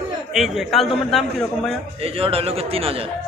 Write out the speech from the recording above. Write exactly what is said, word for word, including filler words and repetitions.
এই যে কালদমের দাম কিরকম ভাইয়া? এই জোড়াটা হলো তিন হাজার।